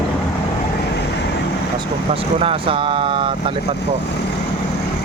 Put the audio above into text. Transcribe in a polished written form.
Paskong Pasko na sa Talipan po.